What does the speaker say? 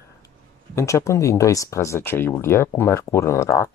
Începând din 12 iulie, cu Mercur în Rac,